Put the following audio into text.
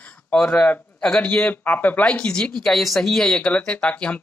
और अगर ये आप अप्लाई कीजिए कि क्या ये सही है या गलत है, ताकि हम।